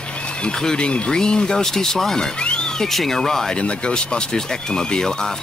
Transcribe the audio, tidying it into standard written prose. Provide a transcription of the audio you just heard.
Including Green Ghosty Slimer, hitching a ride in the Ghostbusters Ectomobile after.